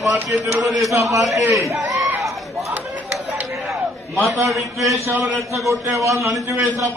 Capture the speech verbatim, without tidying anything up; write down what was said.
Party Telugu Desam party. మత విద్వేషాలు రెచ్చగొట్టే వాళ్ళని అణిచివేసిన.